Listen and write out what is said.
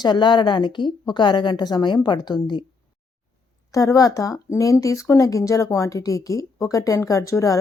చల్లారడానికి ఒక అరగంట సమయం పడుతుంది. తర్వాత నేను తీసుకున్న గింజల క్వాంటిటీకి ఒక 10 ఖర్జూరాలు.